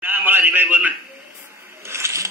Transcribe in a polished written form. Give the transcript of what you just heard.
मलाई रिभाइभ गर्न।